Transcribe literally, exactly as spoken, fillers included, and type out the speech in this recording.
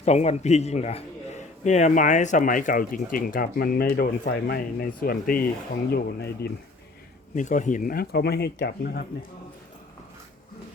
สองพันปีจริงเหรอ เนี่ยไม้สมัยเก่าจริง ๆ ครับ มันไม่โดนไฟไหม้ในส่วนที่ของอยู่ในดิน นี่ก็หินนะเขาไม่ให้จับนะครับเนี่ย